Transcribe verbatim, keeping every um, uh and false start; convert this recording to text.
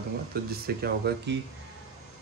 दूंगा, तो जिससे क्या होगा कि।